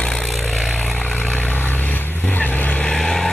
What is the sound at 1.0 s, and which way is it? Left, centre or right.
Vehicle, left.